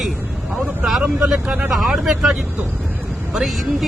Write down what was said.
ಅವನು ಪ್ರಾರಂಭದಲ್ಲೇ ಕನ್ನಡ ಹಾಡಬೇಕಾಗಿತ್ತು. ಬರೀ ಹಿಂದಿ.